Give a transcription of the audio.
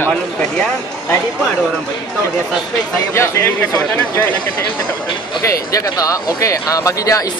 Maklum ke dia, tadi pun ada orang bagi tahu dia suspek saya sendiri sudah check. Okey, dia kata, okey, bagi dia.